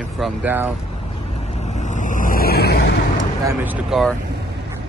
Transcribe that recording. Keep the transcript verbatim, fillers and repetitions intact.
From down, damaged the car.